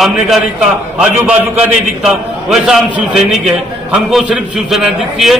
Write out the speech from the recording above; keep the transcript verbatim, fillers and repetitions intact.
सामने का दिखता, आजू बाजू का नहीं दिखता, वैसा हम शिवसैनिक है। हमको सिर्फ शिवसेना दिखती है।